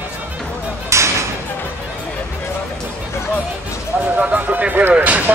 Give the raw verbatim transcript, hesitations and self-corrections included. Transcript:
Haideți, da, cu timp.